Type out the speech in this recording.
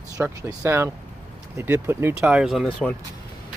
Structurally sound. They did put new tires on this one.